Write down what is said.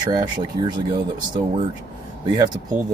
trash like years ago that still worked. But you have to pull